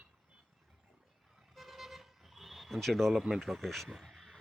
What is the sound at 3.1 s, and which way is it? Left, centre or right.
Speech, centre.